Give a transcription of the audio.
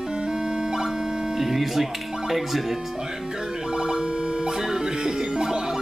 You can easily exit it. I am Gernon. Fear me.